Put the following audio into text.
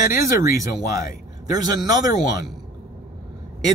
That is a reason why. There's another one.